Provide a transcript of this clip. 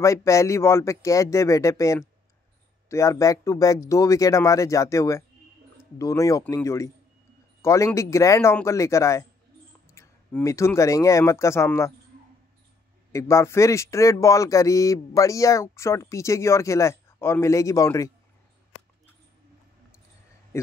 भाई पहली बॉल पे कैच दे बैठे पेन। तो यार back to back 2 wicket हमारे जाते हुए, दोनों ही ओपनिंग जोड़ी। Calling D grand home कर लेकर आए। मिथुन करेंगे अहमद का सामना। एक बार फिर स्ट्रेट बॉल करी, बढ़िया शॉट पीछे की ओर खेला है और मिलेगी बाउंड्री। इस।